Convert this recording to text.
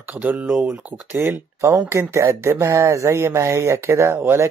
الأركاديلو والكوكتيل، فممكن تقدمها زي ما هي كده. ولكن.